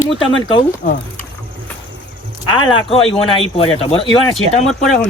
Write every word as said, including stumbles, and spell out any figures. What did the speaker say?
હું તમને કહું, આ લાકડો ઈવોના ઈ પડ્યો હતો, બરોબર? ઈવાના ખેતરમાં જ પડ્યો.